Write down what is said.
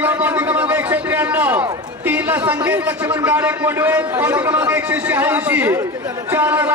पावती क्रमांक 193. 3ला संकेत लक्ष्मण गाडे कोंडवे, पावती क्रमांक 186. 4ला.